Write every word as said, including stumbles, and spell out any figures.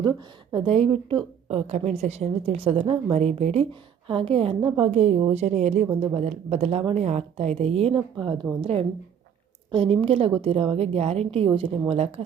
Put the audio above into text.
ದಯವಿಟ್ಟು ಕಮೆಂಟ್ ಸೆಕ್ಷನಲ್ಲಿ ತಿಳಿಸೋದನ್ನು ಮರಿಬೇಡಿ. ಹಾಗೆ ಅನ್ನಭಾಗ್ಯ ಯೋಜನೆಯಲ್ಲಿ ಒಂದು ಬದಲ್ ಬದಲಾವಣೆ ಆಗ್ತಾ ಇದೆ. ಏನಪ್ಪ ಅದು ಅಂದರೆ, ನಿಮಗೆಲ್ಲ ಗೊತ್ತಿರೋ ಹಾಗೆ ಗ್ಯಾರಂಟಿ ಯೋಜನೆ ಮೂಲಕ.